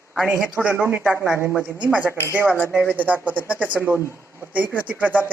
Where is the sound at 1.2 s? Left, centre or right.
Centre.